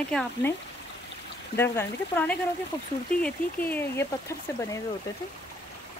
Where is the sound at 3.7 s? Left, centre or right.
Centre.